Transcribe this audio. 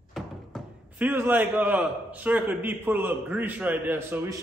Feels like Circle D put a little grease right there, so we